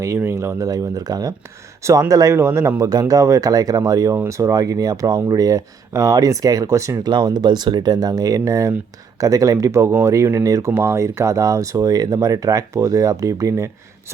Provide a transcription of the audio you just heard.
ஈவினிங்கில் வந்து லைவ் வந்திருக்காங்க. ஸோ அந்த லைவில் வந்து நம்ம கங்காவை கலாய்க்கிற மாதிரியும், ஸோ ராகினி அப்புறம் அவங்களுடைய ஆடியன்ஸ் கேட்குற கொஸ்டினுக்குலாம் வந்து பதில் சொல்லிகிட்டே இருந்தாங்க. என்ன கதைக்களம் எப்படி போகும், ரீயூனியன் இருக்குமா இருக்காதா, ஸோ எந்த மாதிரி ட்ராக் போகுது அப்படி இப்படின்னு.